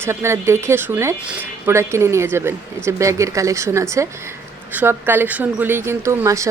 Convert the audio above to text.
আপনারা দেখে শুনে প্রোডাক্ট কিনে নিয়ে যাবেন। এই যে ব্যাগের কালেকশন আছে, সব কালেকশনগুলিই কিন্তু।